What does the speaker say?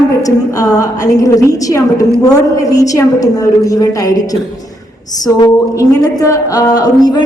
പറ്റും, അല്ലെങ്കിൽ റീച്ച് ചെയ്യാൻ പറ്റും, വേൾഡിൽ റീച്ച് ചെയ്യാൻ പറ്റുന്ന ഒരു ഈവന്റ് ആയിരിക്കും. സോ ഇങ്ങനത്തെ ഒരു ഈവന്റ്.